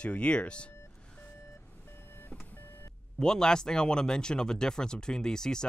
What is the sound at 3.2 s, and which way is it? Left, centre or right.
Speech, centre.